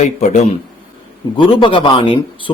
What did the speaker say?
தேவைப்படும். குரு பகவானின்.